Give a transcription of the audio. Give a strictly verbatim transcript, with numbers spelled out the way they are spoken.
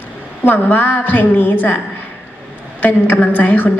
หวังว่าเพลงนี้จะเป็นกำลังใจให้คุณ